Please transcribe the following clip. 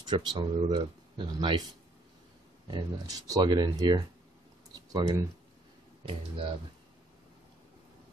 Strip some of it with a knife, and I just plug it in here. Just plug in, and.